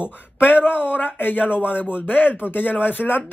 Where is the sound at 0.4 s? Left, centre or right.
Left.